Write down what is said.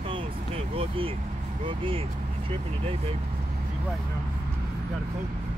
Cones, go again. Go again. You tripping today, baby. You right now. You gotta focus.